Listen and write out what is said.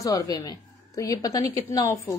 100 रुपए में, तो ये पता नहीं कितना ऑफ हो।